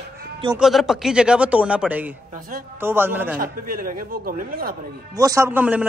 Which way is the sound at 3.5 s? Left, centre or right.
Right.